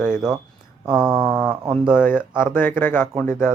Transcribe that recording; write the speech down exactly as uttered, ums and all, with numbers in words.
ಇದು. ಒಂದು ಅರ್ಧ ಎಕರೆಗೆ ಹಾಕ್ಕೊಂಡಿದ್ದೆ.